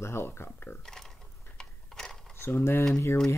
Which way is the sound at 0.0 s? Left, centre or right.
Left.